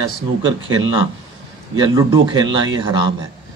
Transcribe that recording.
Snooker खेलना या ludo खेलना ये हराम है।